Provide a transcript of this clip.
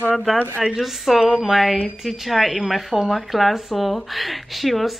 About that, I just saw my teacher in my former class, so she was